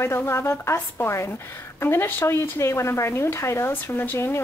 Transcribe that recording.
For the love of Usborne. I'm going to show you today one of our new titles from the January.